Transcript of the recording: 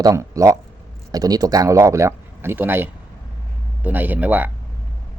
ต้องเลาะไอ้ตัวนี้ตัวกลางเราเลาะออกไปแล้ว อันนี้ตัวใน ตัวในเห็นไหมว่า